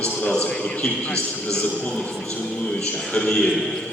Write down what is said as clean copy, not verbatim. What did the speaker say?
Адміністрації про кількість незаконно функціонуючих кар'єрів.